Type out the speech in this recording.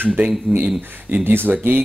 Denken in dieser Gegend.